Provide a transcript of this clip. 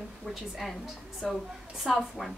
Which is end. So Safwan.